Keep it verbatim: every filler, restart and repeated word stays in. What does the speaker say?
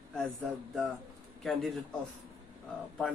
As the, the candidate of uh,